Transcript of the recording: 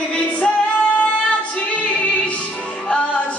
Gliwice, a dziś.